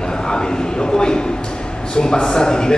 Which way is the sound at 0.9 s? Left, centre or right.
Centre.